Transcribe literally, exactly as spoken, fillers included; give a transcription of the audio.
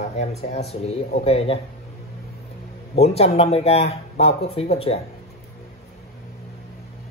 Em sẽ xử lý ok nhé. bốn trăm năm mươi k bao cước phí vận chuyển.